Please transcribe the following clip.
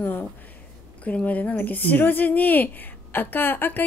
の車でなんだっけ、白地に赤い。